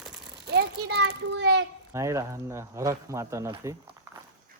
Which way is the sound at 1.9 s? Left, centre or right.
Centre.